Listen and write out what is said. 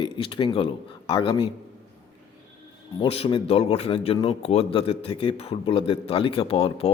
ইস্টবেঙ্গলও আগামী মরশুমের দল গঠনের জন্য কুয়াদ্রাতের থেকে ফুটবলারদের তালিকা পাওয়ার পর।